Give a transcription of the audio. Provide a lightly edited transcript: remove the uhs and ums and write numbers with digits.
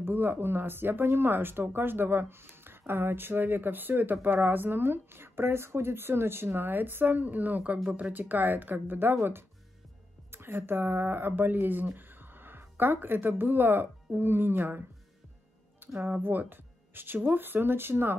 Было у нас. Я понимаю, что у каждого человека все это по-разному происходит, все начинается, ну, как бы протекает, как бы, да, вот эта болезнь. Как это было у меня? Вот. С чего все начиналось?